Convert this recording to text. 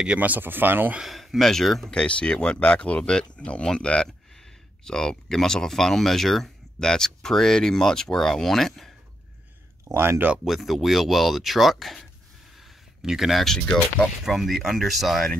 I give myself a final measure. Okay, see, it went back a little bit. Don't want that. So give myself a final measure. That's pretty much where I want it. Lined up with the wheel well of the truck. You can actually go up from the underside and